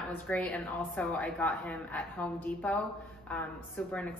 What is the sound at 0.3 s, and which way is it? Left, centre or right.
A woman's voice, centre.